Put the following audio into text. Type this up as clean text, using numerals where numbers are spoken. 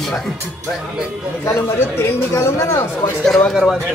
निकालूंगा जो तेल निकालूंगा ना स्क्वाट्स करवा करवा के।